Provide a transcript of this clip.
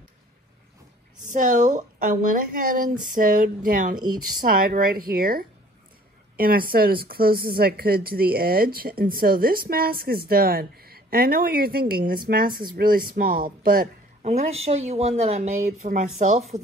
So I went ahead and sewed down each side right here, and I sewed as close as I could to the edge. And so this mask is done. And I know what you're thinking, this mask is really small, but I'm going to show you one that I made for myself with